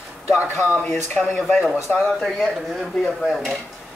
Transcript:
.com is coming available. It's not out there yet, but it'll be available.